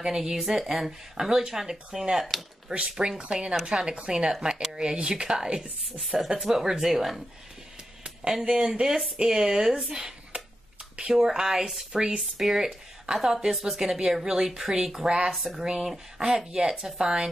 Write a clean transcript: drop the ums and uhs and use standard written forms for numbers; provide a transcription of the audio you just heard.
Going to use it, and I'm really trying to clean up for spring cleaning. I'm trying to clean up my area, you guys. So that's what we're doing. And then this is Pure Ice Free Spirit. I thought this was going to be a really pretty grass green. I have yet to find